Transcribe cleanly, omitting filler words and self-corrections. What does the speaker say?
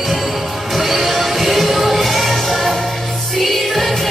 Will you ever see the